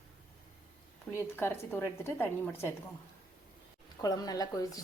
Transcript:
புளியை கரைச்சி தூர எடுத்துகிட்டு தண்ணி மட்டும் சேர்த்துக்கோங்க. குழம்பு நல்லா கொதிச்சு.